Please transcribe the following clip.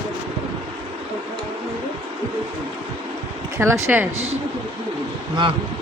খেলা শেষ? না।